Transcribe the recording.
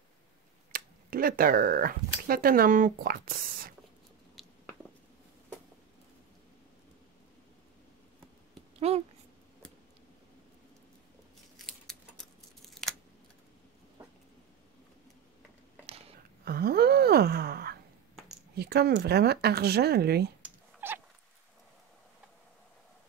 Glitter. Platinum Quartz. Ah! Il est comme vraiment argent, lui.